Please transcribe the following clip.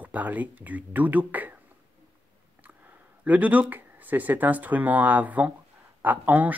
Pour parler du doudouk. Le doudouk, c'est cet instrument à vent, à anche